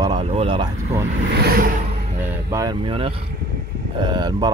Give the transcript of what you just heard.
المباراة الأولى راح تكون بايرن ميونخ. المباراة.